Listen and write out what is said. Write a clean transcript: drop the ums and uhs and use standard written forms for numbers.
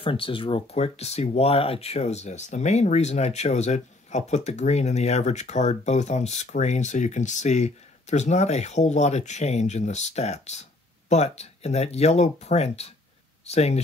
Differences real quick to see why I chose this. The main reason I chose it, I'll put the green and the average card both on screen so you can see there's not a whole lot of change in the stats. But in that yellow print saying the